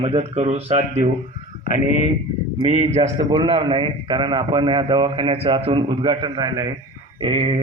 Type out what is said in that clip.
मदत करू, साथ देऊ. आणि मी जास्त बोलणार नाही, कारण आपण या दवाखान्याचं आतून उद्घाटन राहिलं आहे. हे.